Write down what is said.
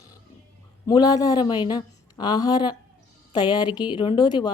మూలాధారమైన ఆహార తయారీకి, రెండోది.